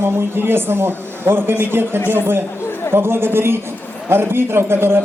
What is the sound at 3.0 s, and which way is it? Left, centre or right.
A man's voice, right.